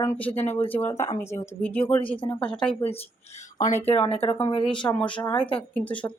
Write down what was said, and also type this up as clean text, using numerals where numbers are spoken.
কারণ কিসের জন্য বলছি বলো তো? আমি যেহেতু ভিডিও করি সেই জন্য কথাটাই বলছি। অনেকের অনেক রকমেরই সমস্যা হয়, তো কিন্তু সত্যি।